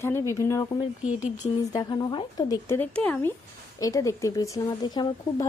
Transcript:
এখানে বিভিন্ন রকমের ক্রিয়েটিভ জিনিস দেখানো হয়। তো দেখতে দেখতে আমি এটা দেখতে পেয়েছিলাম আর দেখে আমার খুব ভালো।